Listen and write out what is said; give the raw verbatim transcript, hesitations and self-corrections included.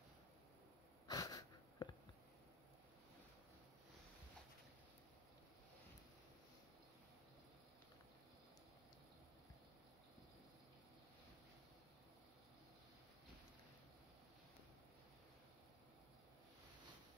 (no speech)